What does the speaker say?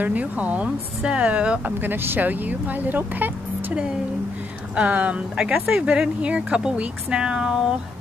Their new home, so I'm gonna show you my little pets today. I guess I've been in here a couple weeks now.